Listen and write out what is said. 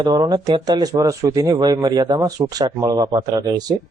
ઉમેદવારોને 43 વર્ષ સુધીની વય મર્યાદામાં છૂટછાટ મળવાપાત્ર રહેશે.